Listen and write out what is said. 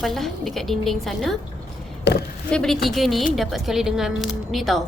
Lah dekat dinding sana. Saya beli tiga ni, dapat sekali dengan ni tau.